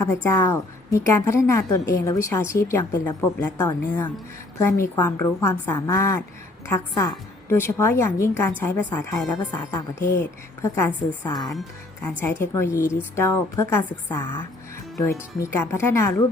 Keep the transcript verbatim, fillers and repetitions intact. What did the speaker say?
ข้าพเจ้ามีการพัฒนาตนเองและวิชาชีพอย่างเป็นระบบและต่อเนื่อง เพื่อมีความรู้ความสามารถ ทักษะ โดยเฉพาะอย่างยิ่งการใช้ภาษาไทยและภาษาต่างประเทศ เพื่อการสื่อสาร การใช้เทคโนโลยีดิจิทัลเพื่อการศึกษา โดยมีการพัฒนารูป